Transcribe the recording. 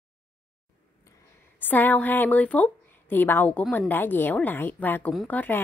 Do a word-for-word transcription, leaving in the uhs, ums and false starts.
Sau hai mươi phút thì bầu của mình đã dẻo lại và cũng có ra.